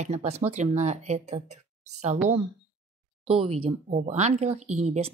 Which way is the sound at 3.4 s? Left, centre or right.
Right.